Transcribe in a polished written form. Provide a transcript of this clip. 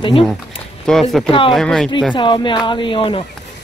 No, to se pripremajte. Kao, pošpricao me, ali ono.